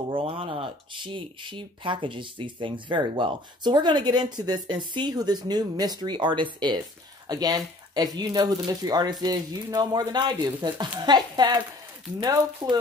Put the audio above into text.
Roanna, she packages these things very well. So we're going to get into this and see who this new mystery artist is. Again, if you know who the mystery artist is, you know more than I do because I have no clue.